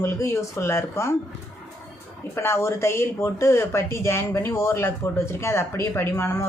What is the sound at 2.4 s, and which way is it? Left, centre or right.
Speech, left.